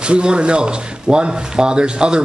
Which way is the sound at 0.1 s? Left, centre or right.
Right.